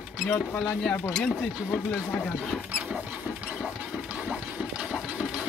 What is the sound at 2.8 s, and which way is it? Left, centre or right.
Rodents, right.